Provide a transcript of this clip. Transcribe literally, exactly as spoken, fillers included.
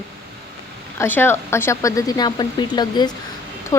अशा अशा पद्धतीने आपण पीठ लगेच.